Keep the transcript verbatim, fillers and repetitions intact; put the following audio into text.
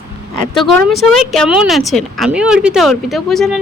এত গরমে সবাই কেমন আছেন? আমি অর্পিতা, অর্পিতা উপজানা।